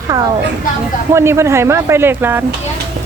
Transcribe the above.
ข่าวงวดนี้เพิ่นให้มาไปเลขล้าน